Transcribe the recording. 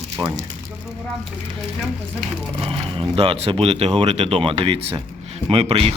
Пані. Доброго ранку, відеозйомка заборонена. Да, це будете говорити вдома. Дивіться. Ми приїхали.